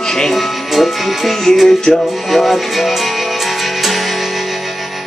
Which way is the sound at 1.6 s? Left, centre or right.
Centre.